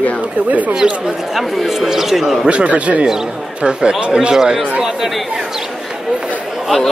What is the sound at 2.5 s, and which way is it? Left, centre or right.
Speech, right.